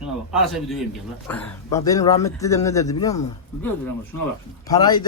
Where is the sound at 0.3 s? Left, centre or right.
Centre.